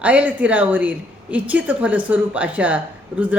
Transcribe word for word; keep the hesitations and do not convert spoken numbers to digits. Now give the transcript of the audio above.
Oil तीरावरील इच्छित फलस्वरूप अशा रुद्रा.